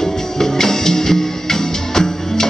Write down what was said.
(no speech)